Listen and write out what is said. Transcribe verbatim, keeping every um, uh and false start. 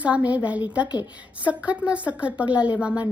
સામે વહેલી તકે સખતમાં સખત પગલાં લેવામાં.